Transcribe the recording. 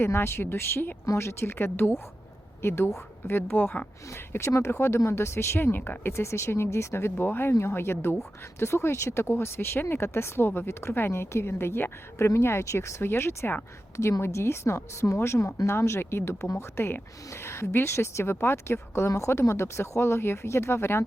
Нашій душі може тільки дух і дух від Бога. Якщо ми приходимо до священника, і цей священник дійсно від Бога, і в нього є дух, то, слухаючи такого священника, те слово відкровення, яке він дає, приміняючи їх в своє життя, тоді ми дійсно зможемо нам же і допомогти. В більшості випадків, коли ми ходимо до психологів, є два варіанти.